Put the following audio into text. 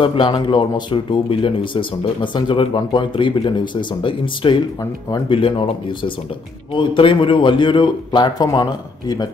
വാട്സാപ്പിലാണെങ്കിൽ almost 2 billion users ഉണ്ട്. മെസ്സഞ്ചറിൽ 1.3 billion users ഉണ്ട്. ഇൻസ്റ്റയിൽ 1 ബില്യണോളം യൂസേഴ്സ് ഉണ്ട്. അപ്പോൾ ഇത്രയും ഒരു വലിയൊരു പ്ലാറ്റ്ഫോമാണ് ഈ മെറ്റ.